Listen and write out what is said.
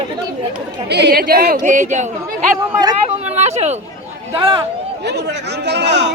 ভেয়ে যাও, ভেয়ে যাও। এই বোমার, এই বোমার, আসো। দাঁড়া।